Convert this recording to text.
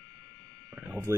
All right, hopefully.